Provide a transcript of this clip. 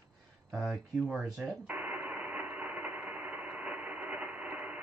QRZ.